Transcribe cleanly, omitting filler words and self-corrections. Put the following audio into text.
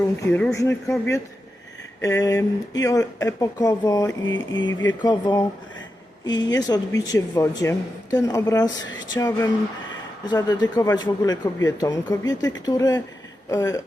Wizerunki różnych kobiet i epokowo, i wiekowo, i jest odbicie w wodzie. Ten obraz chciałabym zadedykować w ogóle kobietom. Kobiety, które